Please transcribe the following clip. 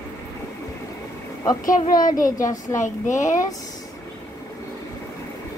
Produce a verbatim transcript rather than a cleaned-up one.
Okay bro, they just like this.